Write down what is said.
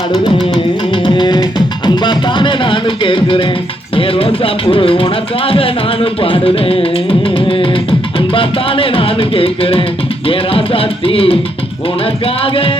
பாடுறேன். அன்பா தானே நானும் கேட்கிறேன், ஏ ரோசாப்பூ உனக்காக நானும் பாடுறேன். அன்பா தானே நானும் கேட்கிறேன், ஏ ராசாத்தி உனக்காக.